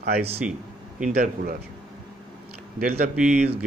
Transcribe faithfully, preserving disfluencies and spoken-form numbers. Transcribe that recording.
I C intercooler. Delta P is.